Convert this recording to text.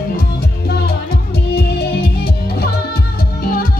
ก็น้องมี